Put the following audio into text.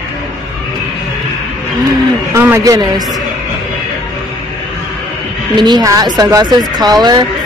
Oh my goodness. Mini hat, sunglasses, collar.